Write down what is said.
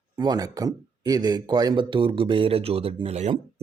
வணக்கம். இது கோயம்புத்தூர் குபேர ஜோதிட நிலையம்.